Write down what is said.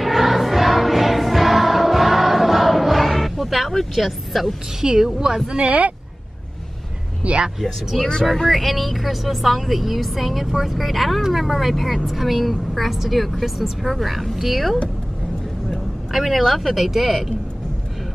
Well, that was just so cute, wasn't it? Yeah. Yes, it was. Do you remember any Christmas songs that you sang in fourth grade? I don't remember my parents coming for us to do a Christmas program. Do you? I mean, I love that they did.